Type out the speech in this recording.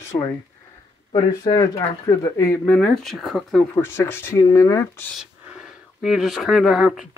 But it says after the 8 minutes, you cook them for 16 minutes. You just kind of have to